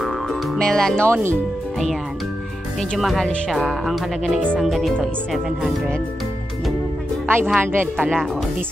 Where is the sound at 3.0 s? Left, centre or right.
Centre.